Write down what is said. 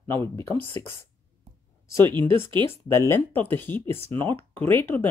Now it becomes 6. So in this case, the length of the heap is not greater than